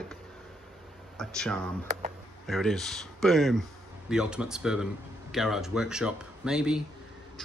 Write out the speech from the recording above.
A charm. There it is. Boom. The ultimate Suburban garage workshop, maybe.